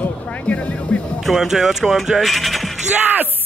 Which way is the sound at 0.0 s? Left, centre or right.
Left.